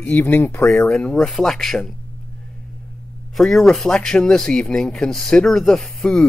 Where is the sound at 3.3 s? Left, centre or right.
Centre.